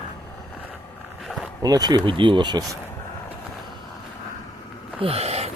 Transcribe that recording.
Вночі гуділо щось.